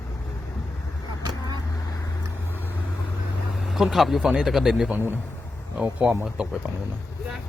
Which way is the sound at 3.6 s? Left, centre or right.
Centre.